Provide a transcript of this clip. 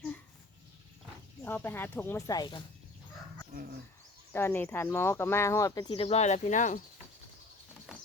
เดี๋ยวเราไปหาถุงมาใส่ก่อน ตอนนี้ฐานหมอก็มาฮอดเป็นที่เรียบร้อยแล้วพี่น้อง